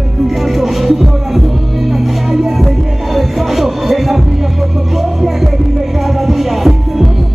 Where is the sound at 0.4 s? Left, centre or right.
Centre.